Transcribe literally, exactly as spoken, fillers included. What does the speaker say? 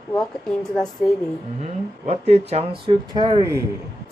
Walk into the city. Mm-hmm. What did Jangsu carry?